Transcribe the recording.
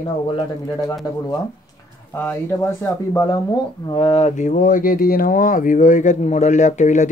ඔයගොල්ලන්ට මිලට ගන්න පුළුවන්. ඊට පස්සේ අපි බලමු Vivo එකේ තියෙනවා. Vivo එකෙත් මොඩල් එකක් ඇවිල්ලා.